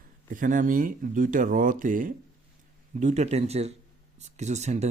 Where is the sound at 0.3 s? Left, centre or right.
Right.